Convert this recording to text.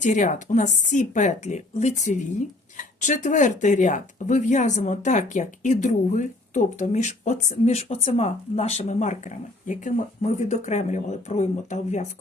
Ряд у нас всі петлі лицьові. Четвертий ряд вив'язуємо так, як і другий, тобто між оцима нашими маркерами, якими ми відокремлювали пройму та обв'язку.